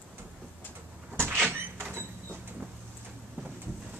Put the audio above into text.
(no speech)